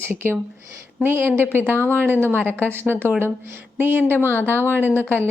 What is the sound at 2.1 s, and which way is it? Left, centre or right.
Speech, right.